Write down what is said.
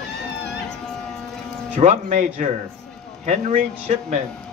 Drum Major, Henry Chipman.